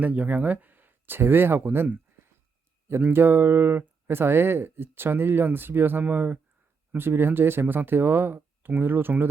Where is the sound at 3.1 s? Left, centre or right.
Right.